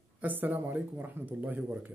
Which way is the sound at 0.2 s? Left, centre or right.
Right.